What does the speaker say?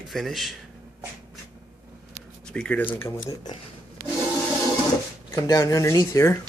Finish. Speaker doesn't come with it. Come down underneath here.